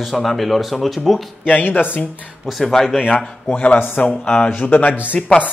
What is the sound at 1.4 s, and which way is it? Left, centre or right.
Speech, left.